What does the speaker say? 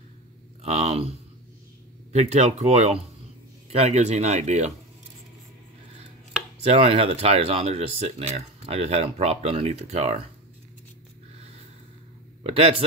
Pigtail coil kind of gives you an idea. See, I don't even have the tires on. They're just sitting there. I just had them propped underneath the car. But that's